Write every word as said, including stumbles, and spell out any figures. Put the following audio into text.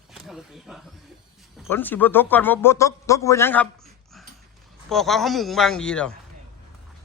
ฝนสิบ่ตกก่อนบ่บ่ตกตกบ่หยังครับ พอของเขามุงบางดีเดียว